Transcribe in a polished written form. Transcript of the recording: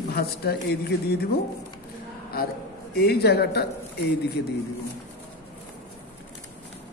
ভাঁজটা এইদিকে দিয়ে দিব, আর এই জায়গাটা এই দিকে দিয়ে দিব।